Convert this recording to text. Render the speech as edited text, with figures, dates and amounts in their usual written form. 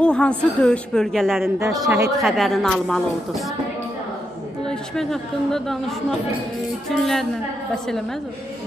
O hansı döyüş bölgələrində şəhid xəbərini almalı oldunuz? Hikmət haqqında danışmaq günlərlə bəs eləməz.